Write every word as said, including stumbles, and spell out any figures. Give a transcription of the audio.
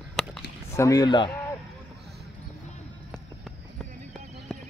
Samiullah.